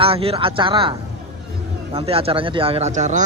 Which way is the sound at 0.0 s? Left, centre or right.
Right.